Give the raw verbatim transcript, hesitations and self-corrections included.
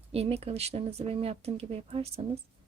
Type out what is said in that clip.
İlmek alışlarınızı benim yaptığım gibi yaparsanız.